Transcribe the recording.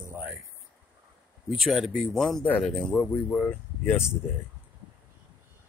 Life. We try to be one better than what we were yesterday.